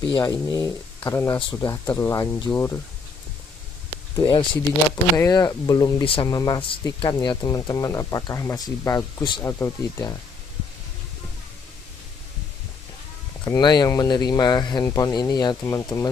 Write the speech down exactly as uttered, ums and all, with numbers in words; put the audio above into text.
Ya ini karena sudah terlanjur, itu L C D-nya pun saya belum bisa memastikan ya teman-teman apakah masih bagus atau tidak. Karena yang menerima handphone ini ya teman-teman.